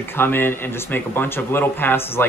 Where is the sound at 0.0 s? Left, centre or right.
Centre.